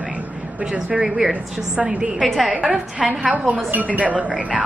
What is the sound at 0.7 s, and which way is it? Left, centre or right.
A woman's voice, centre.